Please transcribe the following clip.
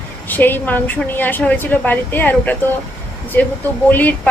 সেই মাংস নিয়ে আসা হয়েছিল বাড়িতে। আর ওটা তো যেহেতু বলির।